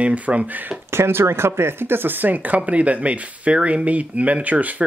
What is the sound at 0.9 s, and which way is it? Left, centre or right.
Speech, right.